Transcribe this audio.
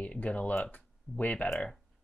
Gonna look way better.